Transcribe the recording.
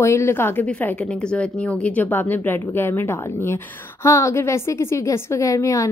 Oil लगा के भी फ्राई करने की ज़रूरत नहीं होगी जब आपने ब्रेड वगैरह में डालनी है। हाँ, अगर वैसे किसी गेस्ट वगैरह में आना।